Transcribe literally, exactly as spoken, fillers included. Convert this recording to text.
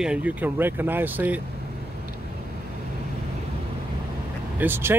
And you can recognize it. It's changed.